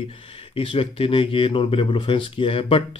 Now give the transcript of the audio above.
इस व्यक्ति ने ये non bailable offence किया है, बट।